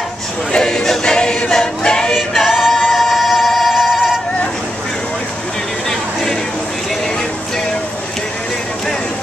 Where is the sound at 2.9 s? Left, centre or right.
Centre.